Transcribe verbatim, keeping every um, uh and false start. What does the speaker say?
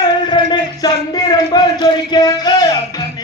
ரெண்டு சந்திரன் போல் ஜொலிக்க.